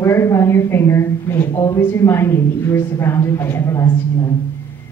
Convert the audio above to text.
Wear it around your finger. May it always remind you that you are surrounded by everlasting love.